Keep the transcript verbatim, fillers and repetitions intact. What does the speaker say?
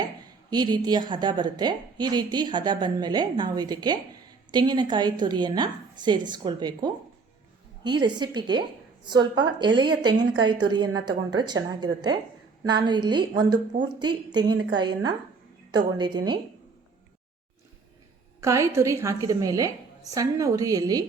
ಈ ರೀತಿಯ ಹದ ಬರುತ್ತೆ. ಈ ರೀತಿ ಹದ ಬಂದಮೇಲೆ ನಾವು ಇದಕ್ಕೆ ತೆಂಗಿನಕಾಯಿ ತುರಿಯನ್ನು ಸೇರಿಸ್ಕೊಳ್ಬೇಕು. ಈ ರೆಸಿಪಿಗೆ ಸ್ವಲ್ಪ ಎಳೆಯ ತೆಂಗಿನಕಾಯಿ ತುರಿಯನ್ನು ತಗೊಂಡ್ರೆ ಚೆನ್ನಾಗಿರುತ್ತೆ. ನಾನು ಇಲ್ಲಿ ಒಂದು ಪೂರ್ತಿ ತೆಂಗಿನಕಾಯಿಯನ್ನು ತಗೊಂಡಿದ್ದೀನಿ. ಕಾಯಿ ತುರಿ ಹಾಕಿದ ಮೇಲೆ ಸಣ್ಣ ಉರಿಯಲ್ಲಿ.